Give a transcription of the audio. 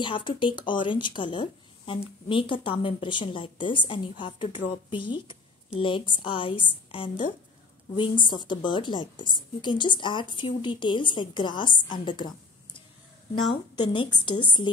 You have to take orange color and make a thumb impression like this, and you have to draw beak, legs, eyes and the wings of the bird like this. You can just add few details like grass underground. Now the next is